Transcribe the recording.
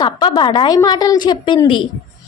కప్ప బడాయి మాటలు చెప్పింది.